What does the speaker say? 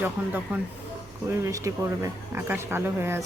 যখন তখন খুবই বৃষ্টি পড়বে, আকাশ কালো হয়ে আছে।